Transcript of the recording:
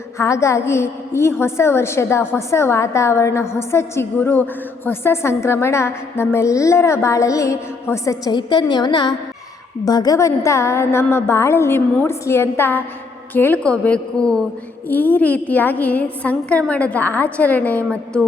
ಹಾಗಾಗಿ ಈ ಹೊಸ ವರ್ಷದ ಹೊಸ ವಾತಾವರಣ, ಹೊಸ ಚಿಗುರು, ಹೊಸ ಸಂಕ್ರಮಣ ನಮ್ಮೆಲ್ಲರ ಬಾಳಲ್ಲಿ ಹೊಸ ಚೈತನ್ಯವನ್ನು ಭಗವಂತ ನಮ್ಮ ಬಾಳಲ್ಲಿ ಮೂಡಿಸ್ಲಿ ಅಂತ ಕೇಳ್ಕೋಬೇಕು. ಈ ರೀತಿಯಾಗಿ ಸಂಕ್ರಮಣದ ಆಚರಣೆ ಮತ್ತು.